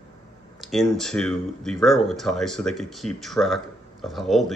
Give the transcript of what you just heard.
into the railroad ties so they could keep track of how old